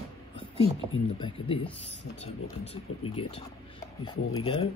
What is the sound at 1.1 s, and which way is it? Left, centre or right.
Speech, centre.